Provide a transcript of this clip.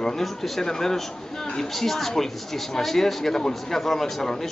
Αλωνίζου και σε ένα μέρος υψίστης πολιτιστικής σημασίας για τα πολιτιστικά δρόμενα της Αλωνίσου.